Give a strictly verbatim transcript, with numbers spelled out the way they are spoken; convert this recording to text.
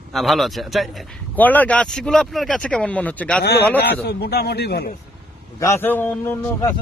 হ্যাঁ, ভালো আছে। আচ্ছা, করলার গাছগুলো আপনার কাছে কেমন মনে হচ্ছে? গাছগুলো ভালো আছে তো? মোটামুটি ভালো গাছে, অন্য অন্য গাছ।